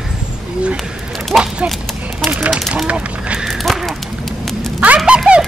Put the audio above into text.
Left whip and left and whip and whip. I'm whipping.